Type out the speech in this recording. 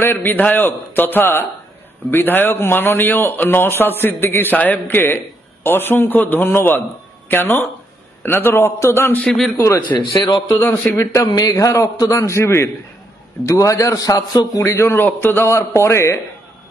বিধায়ক তথা বিধায়ক মাননীয় নওশাদ সিদ্দিকী সাহেবকে অসংখ্য ধন্যবাদ। কেন না তো রক্তদান শিবির করেছে, সেই রক্তদান শিবিরটা মেঘা রক্তদান শিবির। 2720 জন রক্ত দেওয়ার পরে।